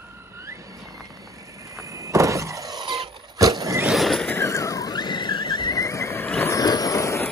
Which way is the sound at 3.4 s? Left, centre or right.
Right.